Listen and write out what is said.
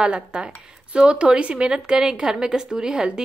लगता है। सो थोड़ी सी मेहनत करें, घर में कस्तूरी हल्दी।